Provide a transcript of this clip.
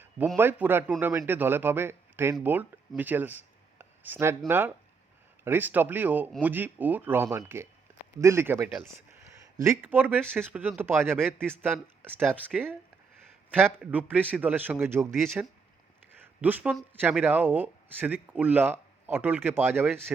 মুম্বাই পুরা টুর্নামেন্টে দলে পাবে Trent Boult, Mitchell Santner, Reece Topley ও মুজিব উর রহমানকে। দিল্লি ক্যাপিটালস লিগ পর্বের শেষ পর্যন্ত পাওয়া যাবে তিস্তান স্ট্যাপসকে। Faf du Plessis দলের সঙ্গে যোগ দিয়েছেন। দুষ্মন্ত চামিরা ও সেদিক উল্লাহ অটলকে পাওয়া যাবে।